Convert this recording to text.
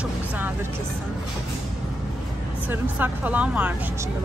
Çok güzeldir kesin. Sarımsak falan varmış içinde.